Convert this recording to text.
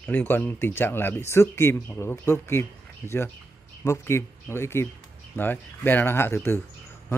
Nó liên quan tình trạng là bị xước kim hoặc là vấp kim, được chưa? Mấp kim, nó gãy kim. Đấy, ben nó đang hạ từ từ. Nó.